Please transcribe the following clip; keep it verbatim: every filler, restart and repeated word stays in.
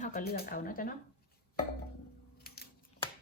เราก็เลือกเอาเนาะจ้ะเนาะ